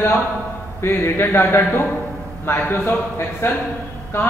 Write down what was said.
फिर return data to Microsoft Excel. कहाँ?